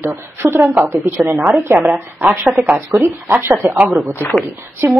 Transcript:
সুতরাং কাউকে পিছনে না রেখে আমরা একসাথে কাজ করি, একসাথে অগ্রগতি করি। শ্রী।